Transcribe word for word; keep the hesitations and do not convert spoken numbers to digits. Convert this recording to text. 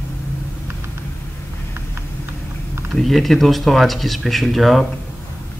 तो ये थी दोस्तों आज की स्पेशल जॉब।